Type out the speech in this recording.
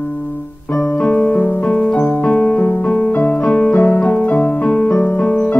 (no speech)